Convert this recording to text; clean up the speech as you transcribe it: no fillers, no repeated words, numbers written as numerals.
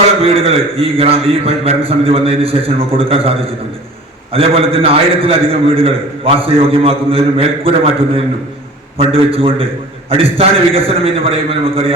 വീടുകൾ ഈ ഭരണസമിതി വന്നതിന് ശേഷം നമുക്ക് കൊടുക്കാൻ സാധിച്ചിട്ടുണ്ട്. അതേപോലെ തന്നെ 1000-ലധികം വീടുകൾ വാസയോഗ്യമാക്കുന്നതിനും മേൽക്കൂര മാറ്റുന്നതിനും ഫണ്ട് വെച്ചുകൊണ്ട് അടിസ്ഥാന വികസനം എന്ന് പറയുമ്പോൾ നമുക്കറിയാം.